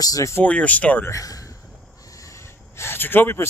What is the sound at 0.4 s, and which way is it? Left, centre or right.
Speech, left.